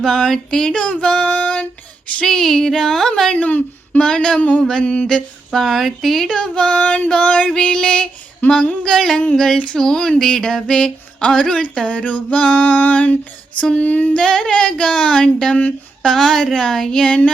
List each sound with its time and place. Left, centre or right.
0.0 s a sound: centre
1.0 s child singing: left
2.2 s a sound: centre
3.3 s speech: left; by 4.4 s centre
4.4 s female singing: left
4.8 s speech: left
5.5 s speech: centre
6.2 s speech: centre
8.8 s a sound: centre
11.3 s female singing: left
14.2 s speech: centre
16.0 s a sound: centre